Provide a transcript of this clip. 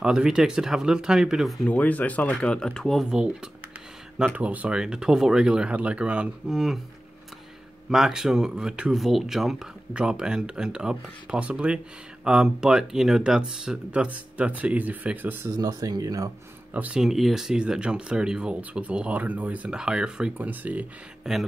The VTX did have a little tiny bit of noise. I saw like a 12 volt, not 12, sorry, the 12 volt regulator had like around maximum of a 2 volt jump, drop and up possibly. But you know, that's an easy fix. This is nothing, you know. I've seen ESCs that jump 30 volts with a lot of noise and a higher frequency, and